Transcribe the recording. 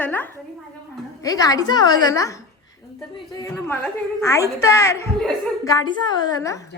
आला? हे गाडीचा आवाज आला. नंतर मी विचार केला, मला ऐक तर, गाडीचा आवाज आला.